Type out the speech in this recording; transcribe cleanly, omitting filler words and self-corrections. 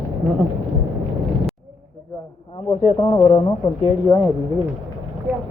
આંબો છે 3 વર્ષનો, પણ કેડીઓ અહીંયા રહી.